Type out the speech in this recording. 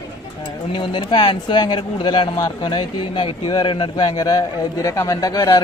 ഉണ്ണിമുകുന്ദന് fans ഭയങ്കര കൂടുതലാണ്. മാർക്കോനായിട്ട് negative പറയുന്നവർക്ക് ഭയങ്കര എതിരെ കമന്റ് ഒക്കെ വരാറുണ്ട്.